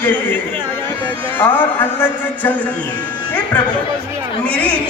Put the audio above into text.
के लिए और अंगद जी चल दिए। हे प्रभु, मेरी।